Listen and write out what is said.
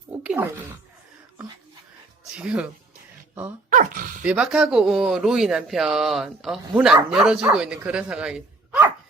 웃기네. 지금 외박하고 온 로이 남편 문 안 열어주고 있는 그런 상황이.